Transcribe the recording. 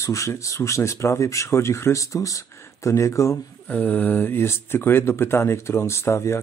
słusznej sprawie. Przychodzi Chrystus do niego. Jest tylko jedno pytanie, które on stawia.